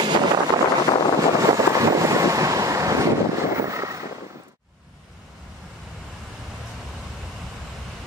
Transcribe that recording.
(no speech)